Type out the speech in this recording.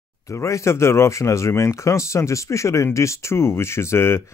The rate of the eruption has remained constant, especially in this two, which is a